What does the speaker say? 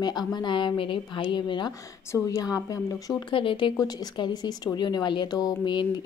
में अमन आया, मेरे भाई है मेरा। सो यहाँ पे हम लोग शूट कर रहे थे, कुछ स्कैरी सी स्टोरी होने वाली है। तो मेन।